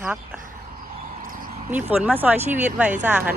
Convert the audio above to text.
ผัก มีฝนมาซอยชีวิตไว้จ้าค่ะ